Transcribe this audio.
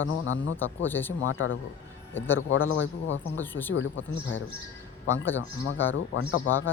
నన్ను తక్కువ చేసి మాట్లాడకు. ఇద్దరు కోడళ్ళ వైపు కోపంగా చూసి వెళ్ళిపోతుంది భైరవి. పంకజం: అమ్మగారు వంట బాగా.